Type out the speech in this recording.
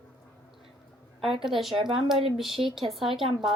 Arkadaşlar, ben böyle bir şeyi keserken